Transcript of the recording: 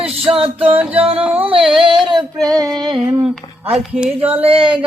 শত জনমের প্রেম আখি জলে।